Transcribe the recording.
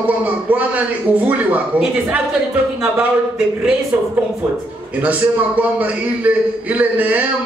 Kwamba Bwana ni uvuli wako, It is actually talking about the grace of comfort. Inasema kwamba ile neema.